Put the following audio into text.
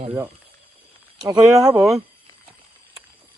โอเคนะครับผม